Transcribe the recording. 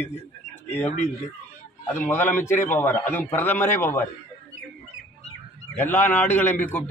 இது எப்படி இருக்கு? அது முதலமைச்சரே போவார், அதுவும் பிரதமரே போவார். எல்லா நாடுகளையும் போய் கூப்பிட்டு.